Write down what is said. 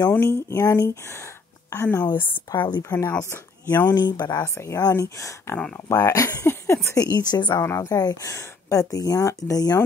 Yoni. I know it's probably pronounced Yoni, but I say Yoni. I don't know why. To each his own, okay? But the Yoni.